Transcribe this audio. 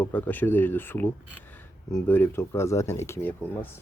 Toprak aşırı derecede sulu. Böyle bir toprağa zaten ekim yapılmaz.